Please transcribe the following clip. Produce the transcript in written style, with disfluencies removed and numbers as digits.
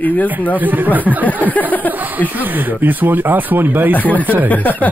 I jest na przykład... I śródmiedor. I słoń A, słoń B i słoń C jest.